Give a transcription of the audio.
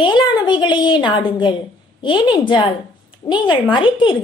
மேலானவைகளையே நாடுங்கள். ஏனென்றால் நீங்கள் மரித்தீர்கள்.